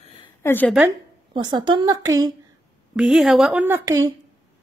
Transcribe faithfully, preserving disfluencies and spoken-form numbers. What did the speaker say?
الجبل وسط نقي، به هواء نقي.